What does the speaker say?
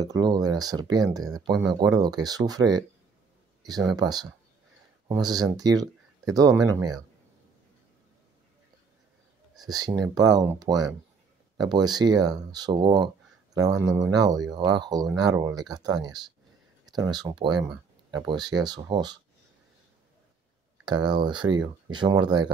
El club de la serpiente. Después me acuerdo que sufre y se me pasa. Vos me haces sentir de todo menos miedo. Ceci n'est pas un poème. La poesía sos vos grabándome un audio abajo de un árbol de castañas. Esto no es un poema, la poesía sos vos, cagado de frío, y yo muerta de